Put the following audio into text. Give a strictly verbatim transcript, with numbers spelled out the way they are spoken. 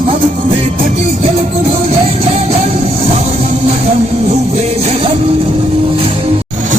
రేపటి గెలుపు నువ్వే జగన్, మా నమ్మకం నువ్వే జగన్.